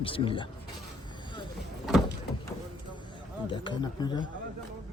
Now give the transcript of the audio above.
বিসমিল্লাহ। দেখেন আপনারা।